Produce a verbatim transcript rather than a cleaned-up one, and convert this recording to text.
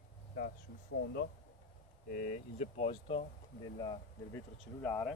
Là sul fondo eh, il deposito della, del vetro cellulare.